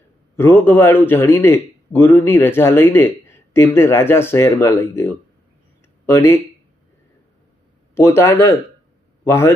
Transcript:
રોગવાળું જાણીને ગુરુની રજા લઈને તેમને રાજા શહેરમાં લઈ ગયો અને પોતાના વાહન.